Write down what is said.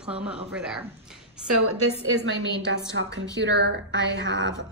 Diploma over there. So this is my main desktop computer. I have